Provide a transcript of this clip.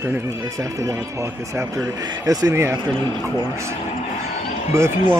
Afternoon. It's after 1 o'clock. It's in the afternoon, of course. But if you want